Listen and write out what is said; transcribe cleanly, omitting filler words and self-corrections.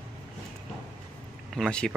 Masih.